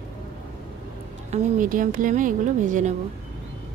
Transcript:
আমি মিডিয়াম ফ্লেমে এগুলো ভেজে নেব।